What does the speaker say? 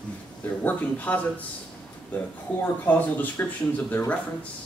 Their working posits, the core causal descriptions of their reference.